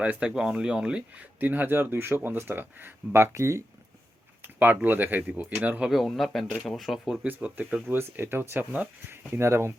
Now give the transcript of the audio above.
Price থাকবে only only 3250 টাকা। বাকি পার্টগুলো দেখাই দিব। ইনার হবে ওন্না, প্যান্টের কাপড় সহ 4 পিস প্রত্যেকটা ড্রেস। এটা হচ্ছে আপনার ইনার এবং।